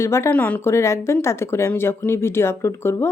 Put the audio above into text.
Bell button on করে রাখবেন, তাতে করে আমি যখনই ভিডিও আপলোড করব।